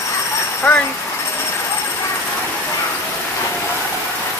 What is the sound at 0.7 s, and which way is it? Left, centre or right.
Speech, centre.